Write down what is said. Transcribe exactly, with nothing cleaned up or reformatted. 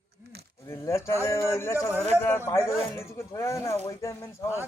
ওই লেজটা ওই লেজটা ধরে পায়ে ধরে নিচু করে ধরে না, ওইটাই মেন সাহস।